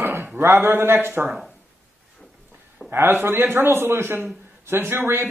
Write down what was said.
rather than external. As for the internal solution, since you read